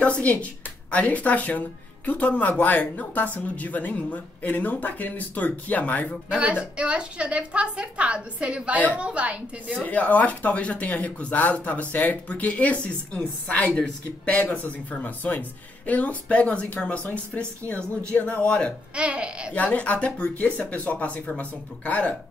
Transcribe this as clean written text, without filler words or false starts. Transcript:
É o seguinte, a gente tá achando que o Tobey Maguire não tá sendo diva nenhuma, ele não tá querendo extorquir a Marvel. Na verdade, Eu acho que já deve estar acertado, se ele vai ou não vai, entendeu? Eu acho que talvez já tenha recusado, tava certo, porque esses insiders que pegam essas informações, eles não pegam as informações fresquinhas no dia, na hora. E até porque se a pessoa passa a informação pro cara,